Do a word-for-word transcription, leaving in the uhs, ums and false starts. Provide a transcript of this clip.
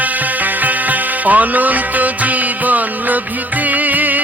অনন্ত জীবন লভিতে।